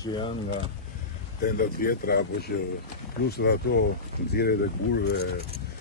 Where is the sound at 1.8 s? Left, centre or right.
Left.